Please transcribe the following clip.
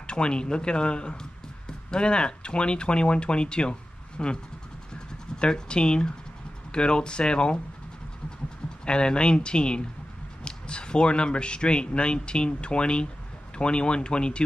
20. Look at that. 20, 21, 22. 13. Good old 7. And a 19. It's 4 numbers straight. 19, 20, 21, 22.